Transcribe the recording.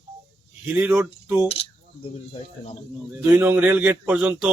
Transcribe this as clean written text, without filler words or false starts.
Hili road two 2 নং rail gate পর্যন্ত।